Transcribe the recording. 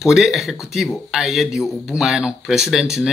Poder Ejecutivo a ɛyɛ deɛ obu man no, president ne.